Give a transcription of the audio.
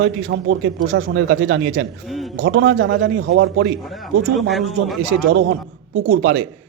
বিষয়টি সম্পর্কে প্রশাসনের কাছে জানিয়েছেন। ঘটনা জানাজানি হওয়ার পরই প্রচুর মানুষজন এসে জড়ো হন পুকুর পাড়ে।